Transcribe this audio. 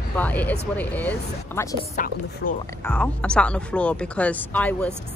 But it is what it is. I'm actually sat on the floor right now. I'm sat on the floor because I was